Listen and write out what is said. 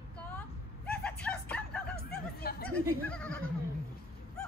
Go. Visitors, come, go, go, go.